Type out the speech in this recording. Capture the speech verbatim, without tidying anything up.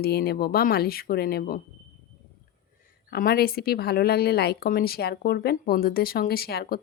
দিয়ে নেব বা মালিশ করে নেব। আমার রেসিপি ভালো লাগলে like, comment, share করবেন, বন্ধুদের সঙ্গে শেয়ার করতে।